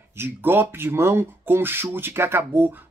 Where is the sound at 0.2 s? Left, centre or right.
Right.